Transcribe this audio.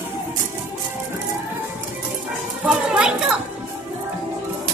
ファイト。